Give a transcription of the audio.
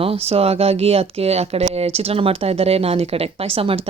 So ಹಾಗಾಗಿ ಅದಕ್ಕೆ ಆ ಕಡೆ ಚಿತ್ರಾನ್ನ ಮಾಡ್ತಾ ಇದ್ದಾರೆ, ನಾನು ಈ ಕಡೆ ಪಾಯಸ ಮಾಡ್ತಾ.